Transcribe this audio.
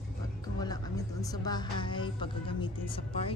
Pag wala kami doon sa bahay, paggagamitin sa park.